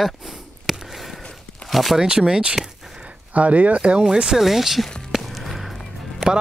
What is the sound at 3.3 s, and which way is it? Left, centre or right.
Speech, right.